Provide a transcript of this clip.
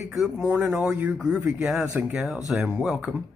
Good morning, all you groovy guys and gals, and welcome.